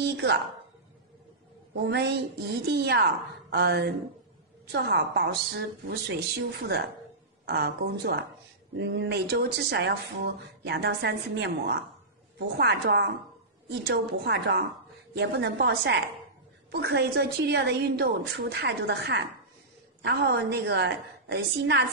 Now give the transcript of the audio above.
一个，我们一定要做好保湿、补水、修复的工作。每周至少要敷2到3次面膜，不化妆，一周不化妆，也不能暴晒，不可以做剧烈的运动，出太多的汗。然后辛辣。